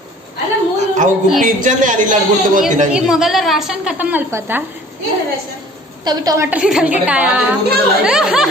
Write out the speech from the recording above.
ಅವು ಗುಪ್ಪಿ ಇಜ್ಜಂದೆ ಅನಿಲ್ಲ ಗುರ್ತು ಗೊತ್ತಿ. ಈ ಮೊಗಲ राशन खत्म मलपता तभी टमाटर निकल के खाया।